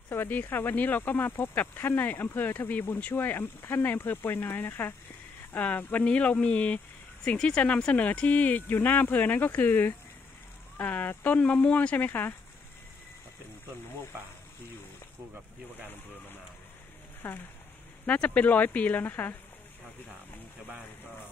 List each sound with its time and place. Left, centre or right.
0.1 s speech: left
17.2 s speech: left
18.0 s speech: left